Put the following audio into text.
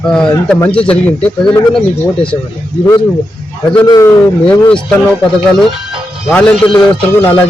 ఇంత మంచి జరిగింటే ప్రజలు కూడా మీకు ఓటేసేవాళ్ళు. ఈరోజు ప్రజలు మేము ఇస్తున్నాం పథకాలు, వాలంటీర్ల వ్యవస్థను కూడా అలాగే.